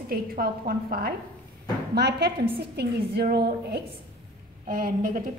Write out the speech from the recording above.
12.5. My pattern sitting is 0x and negative.